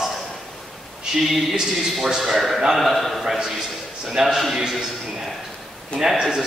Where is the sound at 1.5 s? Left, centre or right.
Centre.